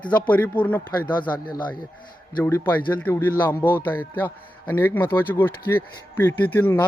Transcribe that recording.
तिचा परिपूर्ण फायदा झालेला आहे. जेवढी पाहिजे तेवढी लांबवता येत्या. आणि एक महत्त्वाची गोष्ट की पेटीतील.